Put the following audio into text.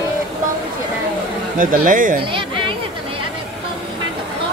បឹងជាដើម នៅទន្លេហ៎? ទន្លេអត់អាចទេទន្លេអត់ទេបឹងបានតែ។